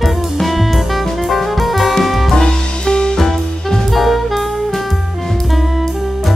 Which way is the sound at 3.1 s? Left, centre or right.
Centre.